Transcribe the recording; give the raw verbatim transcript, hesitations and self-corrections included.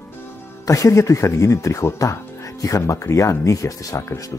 Τα χέρια του είχαν γίνει τριχωτά και είχαν μακριά νύχια στις άκρες τους.